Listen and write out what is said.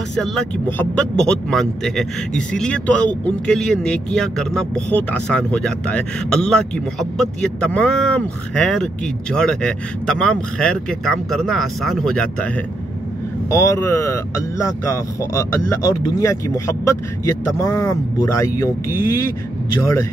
से अल्लाह की मोहब्बत बहुत मांगते हैं, इसीलिए तो उनके लिए नेकियां करना बहुत आसान हो जाता है। अल्लाह की मोहब्बत ये तमाम खैर की जड़ है, तमाम खैर के काम करना आसान हो जाता है। और अल्लाह और दुनिया की मोहब्बत ये तमाम बुराइयों की जड़।